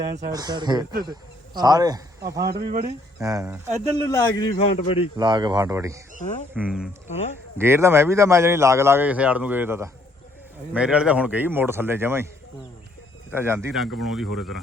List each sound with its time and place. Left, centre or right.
0.0 s speech: right
0.3 s speech: centre
4.0 s a man's voice: centre
5.1 s speech: centre
6.1 s speech: left
6.5 s speech: centre
13.3 s speech: centre